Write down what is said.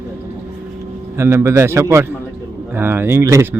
અને બધા સપોર્ટ, હા, ઇંગ્લિશ.